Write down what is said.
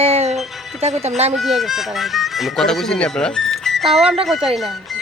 কিতা কইতাম না, আমি দিয়ে গেছে তারা। কথা কইছেন নি আপনারা? তাও আমরা কইতারি না।